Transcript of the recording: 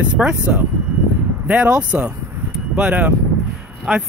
Espresso. That also. But I